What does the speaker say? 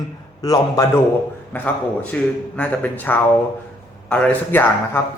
ลอมบาโดนะครับโอ้ชื่อน่าจะเป็นชาว อะไรสักอย่างนะครับ